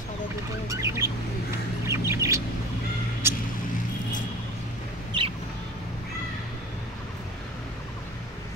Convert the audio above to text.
সাদা দুটো।